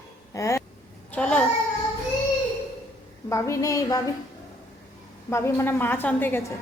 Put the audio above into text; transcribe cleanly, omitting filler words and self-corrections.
হ্যাঁ চলো, বাবি নেই, বাবি বাবি মানে মাছ আনতে গেছে।